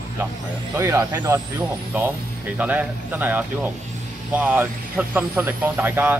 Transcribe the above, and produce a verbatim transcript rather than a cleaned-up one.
嗱，係啊，所以嗱，聽到阿小紅講，其實咧真係阿小紅，哇，出心出力幫大家。